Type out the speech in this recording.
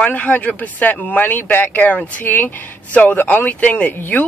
100% money back guarantee. So the only thing that you